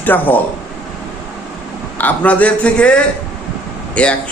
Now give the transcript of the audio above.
হল আপনাদের থেকে।